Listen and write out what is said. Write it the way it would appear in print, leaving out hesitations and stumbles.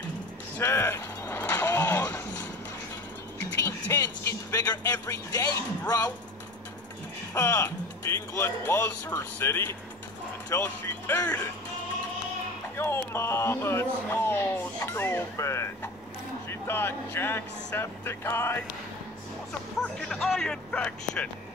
10 tons! Team 10's getting bigger every day, bro. Ha! England was her city until she ate it. Yo mama's so stupid. She thought Jacksepticeye was a freaking eye infection.